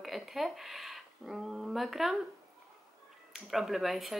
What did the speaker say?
გავაკეთე, მაგრამ პრობლემა ის.